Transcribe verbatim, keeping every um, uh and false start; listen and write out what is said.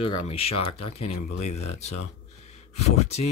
Still got me shocked. I can't even believe that. So, fourteen.